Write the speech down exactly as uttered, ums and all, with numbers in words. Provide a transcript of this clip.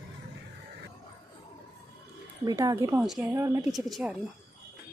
बेटा आगे पहुंच गया है और मैं पीछे पीछे आ रही हूँ।